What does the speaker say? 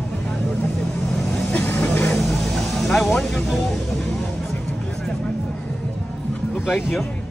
I want you to look right here.